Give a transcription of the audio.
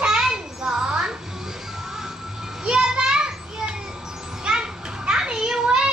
10 gone. Yeah, Daddy, you win.